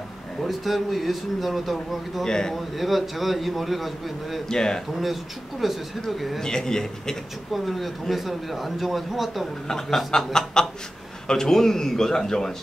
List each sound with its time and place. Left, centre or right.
0.4 s speech: centre
2.2 s a man's voice: centre
2.5 s speech: centre
4.5 s a man's voice: centre
5.0 s speech: centre
6.4 s a man's voice: centre
7.5 s speech: centre
9.7 s a man's voice: centre